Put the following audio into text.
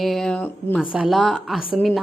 मसाला असं मी.